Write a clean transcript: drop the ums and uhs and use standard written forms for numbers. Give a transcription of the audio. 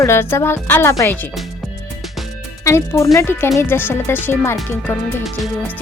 शोल्डरचा भाग आला पाहिजे आणि पूर्ण ठिकाणी जशाला तसे मार्किंग करून घ्यायचे व्यवस्थित.